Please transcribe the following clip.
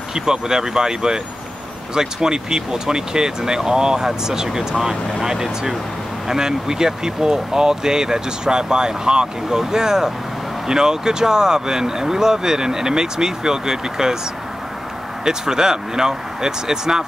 Keep up with everybody, but it was like 20 people, 20 kids, and they all had such a good time, and I did too. And then we get people all day that just drive by and honk and go, yeah, you know, good job, and we love it, and it makes me feel good because it's for them, you know? It's not